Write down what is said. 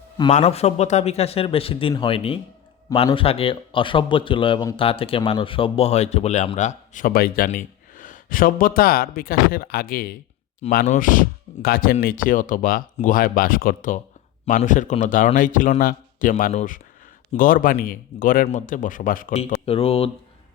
মানব সভ্যতা বিকাশের বেশি দিন হয়নি। মানুষ আগে অসভ্য ছিল এবং তা থেকে মানুষ সভ্য হয়েছে বলে আমরা সবাই জানি। সভ্যতার বিকাশের আগে মানুষ গাছের নিচে অথবা গুহায় বাস করত। মানুষের কোনো ধারণাই ছিল না যে মানুষ ঘর বানিয়ে ঘরের মধ্যে বসবাস করত। রোদ।